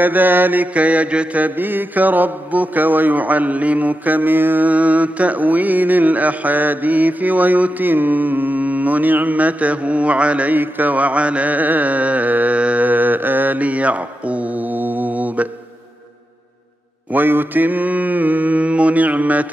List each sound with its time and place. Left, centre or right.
0.0 s mantra: right
0.7 s mantra: right
1.4 s mantra: right
4.6 s mantra: right
10.5 s mantra: right
12.5 s mantra: right
12.8 s mantra: right
17.1 s mantra: right